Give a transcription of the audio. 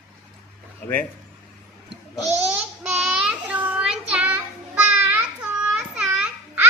હવે. 1, 2, 3, 4, 5, 6, 7.